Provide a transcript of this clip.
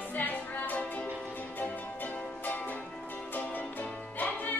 Etc. Then